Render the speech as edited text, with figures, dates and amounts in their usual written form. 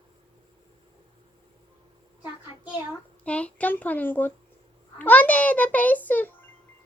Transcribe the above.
자, 갈게요. 네, 점프하는 곳. 아, 네, 내 베이스.